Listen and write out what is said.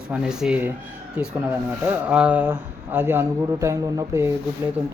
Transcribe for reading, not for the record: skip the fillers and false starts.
అనేసి తీసుకున్నది అనమాట. అది అనుగుడు టైంలో ఉన్నప్పుడు ఏ గుడ్లు అయితే.